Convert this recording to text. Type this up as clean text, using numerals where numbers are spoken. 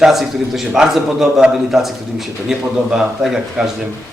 Tacy, którym to się bardzo podoba, byli tacy, którym się to nie podoba, tak jak w każdym.